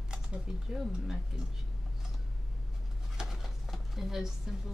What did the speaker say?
Sloppy Joe mac and cheese. It has simple.